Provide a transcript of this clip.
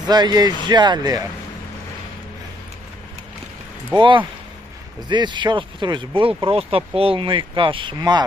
Заезжали. Бо здесь, еще раз повторюсь, был просто полный кошмар.